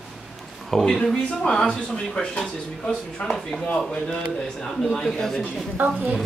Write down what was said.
Okay, the reason why I ask you so many questions is because we're trying to figure out whether there is an underlying allergy. Okay.